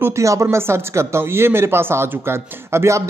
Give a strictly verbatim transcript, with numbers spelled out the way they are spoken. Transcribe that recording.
यहाँ पर मैं सर्च करता हूँ, ये मेरे पास आ चुका है। अभी आप।